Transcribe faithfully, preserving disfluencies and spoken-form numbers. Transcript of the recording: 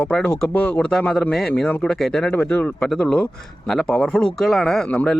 പ്രോപ്പറായിട്ട് ഹുക്കപ്പ് കൊടുത്താൽ മാത്രമേ മീൻ നമുക്കിവിടെ കയറ്റാനായിട്ട് പറ്റൂ പറ്റത്തുള്ളൂ. നല്ല പവർഫുൾ ഹുക്കുകളാണ് നമ്മുടെ.